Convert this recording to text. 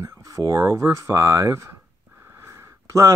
4 over 5 plus.